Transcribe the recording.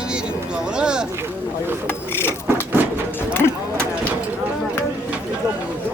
Vereyim.